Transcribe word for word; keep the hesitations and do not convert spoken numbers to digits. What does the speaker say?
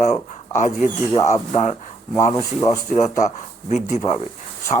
আজকের দিনে আপনার মানসিক অস্থিরতা বৃদ্ধি পাবে।